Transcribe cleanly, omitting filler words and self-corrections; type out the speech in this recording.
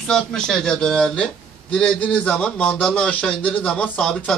360 derece dönerli. Dilediğiniz zaman mandalını aşağı indirdiğiniz zaman sabit.